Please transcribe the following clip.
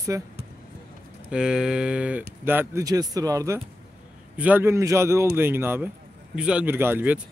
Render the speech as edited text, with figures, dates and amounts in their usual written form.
Dertli Chester vardı. Güzel bir mücadele oldu Engin abi. Güzel bir galibiyet.